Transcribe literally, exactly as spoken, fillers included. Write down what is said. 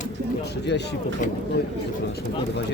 Po trzydzieści, po ponad, oj, przepraszam, po dwadzieścia.